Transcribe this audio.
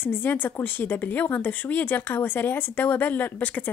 مزيان حتى كلشي داب ليا، وغنضيف شوية ديال القهوة سريعة الذوبان باش.